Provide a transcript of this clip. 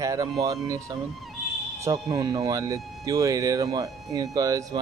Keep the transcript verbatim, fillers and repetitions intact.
खाएर मर्ने समेत सक्नुहुन्न उहाँले। त्यो हेरेर म इन्करेज।